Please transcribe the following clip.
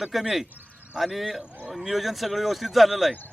कमी आहे आणि नियोजन सगळं व्यवस्थित झालेलं आहे.